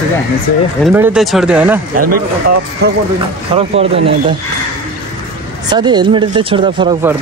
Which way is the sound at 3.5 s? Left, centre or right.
Centre.